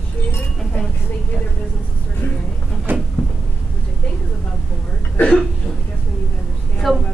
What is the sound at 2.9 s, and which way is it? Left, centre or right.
Cupboard open or close, right.